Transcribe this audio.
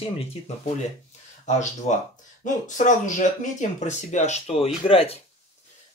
Летит на поле h2. Ну, сразу же отметим про себя, что играть